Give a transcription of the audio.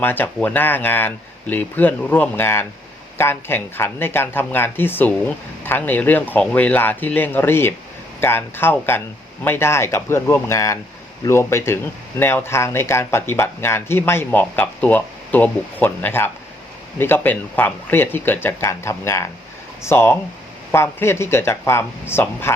มาจากหัวหน้างานหรือเพื่อนร่วมงาน การแข่งขันในการทำงานที่สูง ทั้งในเรื่องของเวลาที่เร่งรีบ การเข้ากันไม่ได้กับเพื่อนร่วมงาน รวมไปถึงแนวทางในการปฏิบัติงานที่ไม่เหมาะกับตัวบุคคลนะครับ นี่ก็เป็นความเครียดที่เกิดจากการทำงาน 2. ความเครียดที่เกิดจากความสัมพันธ์